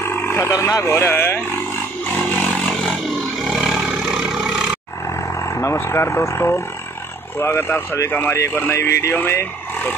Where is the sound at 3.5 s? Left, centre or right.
Centre.